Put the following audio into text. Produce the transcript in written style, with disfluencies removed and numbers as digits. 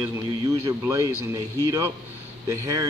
When you use your blades and they heat up, the hair